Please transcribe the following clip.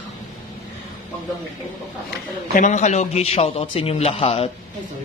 Kay mga kalogi, shoutout sa inyong lahat.